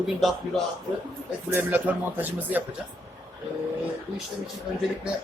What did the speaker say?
Bugün DAF Euro 6 AdBlue emülatör montajımızı yapacağız. Bu işlem için öncelikle